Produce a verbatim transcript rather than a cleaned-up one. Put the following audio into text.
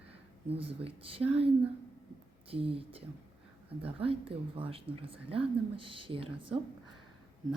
Ну, звичайно, дітям. А давайте уважно розглянемо ще разок.